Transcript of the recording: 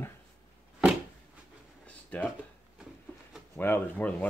Step. Well, there's more than one.